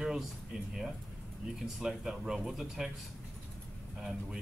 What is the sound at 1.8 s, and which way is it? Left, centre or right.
Speech, centre.